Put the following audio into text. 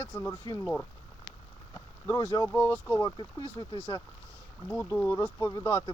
Це Норфін Нор. Друзі, обов'язково підписуйтеся, буду розповідати.